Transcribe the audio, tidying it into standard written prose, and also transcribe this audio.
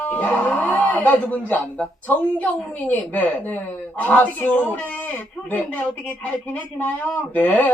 이야, 나 누군지 안다. 정경미님. 네. 네. 가수. 어떻게 겨울에 추우신데 어떻게 잘 지내시나요? 네.